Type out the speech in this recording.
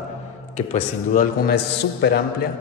que pues sin duda alguna es súper amplia.